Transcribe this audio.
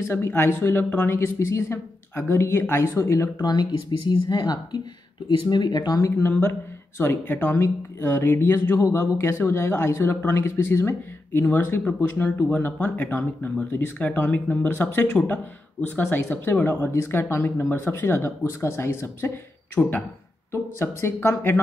सभी isoelectronic species हैं। अगर ये आइसोइलेक्ट्रॉनिक स्पीसीज हैं आपकी तो इसमें भी atomic number sorry atomic radius जो होगा वो कैसे हो जाएगा आइसोइलेक्ट्रॉनिक स्पीसीज में, inversely proportional to 1 upon atomic number. तो जिसका एटॉमिक नंबर सबसे छोटा उसका साइज सबसे बड़ा, और जिसका एटॉमिक नंबर सबसे ज़्यादा उसका साइज सबसे छोटा। तो सबसे कम।